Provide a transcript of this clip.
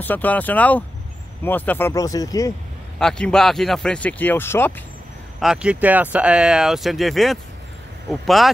Santuário Nacional. Mostrar falando pra vocês aqui. Aqui embaixo, aqui na frente aqui é o shopping. Aqui tem o centro de eventos, o pátio.